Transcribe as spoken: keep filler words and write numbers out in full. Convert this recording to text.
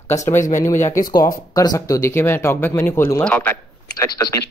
Customise menu में जाके इसको ऑफ कर सकते हो। देखिए मैं talk back menu खोलूंगा, Talk back. Text to speech.